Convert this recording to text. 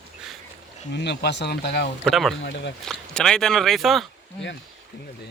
ಇನ್ನು ಉಪವಾಸ ತಗ. ಊಟ ಮಾಡು. ಚೆನ್ನಾಗೈತೆ ರೈಸು? ಏನು ತಿನ್ನದೆ.